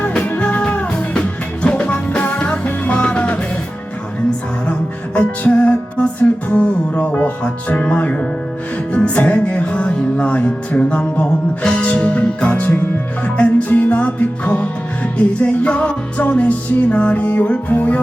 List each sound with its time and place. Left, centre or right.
0.3 s music: left
4.7 s music: left